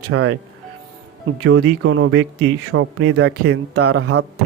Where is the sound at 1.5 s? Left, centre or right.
Right.